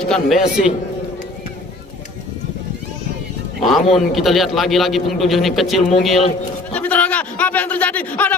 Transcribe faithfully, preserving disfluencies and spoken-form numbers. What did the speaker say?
Messi. Namun kita lihat lagi-lagi punggung tujuh ini kecil mungil. Mitra, apa yang terjadi? Ada.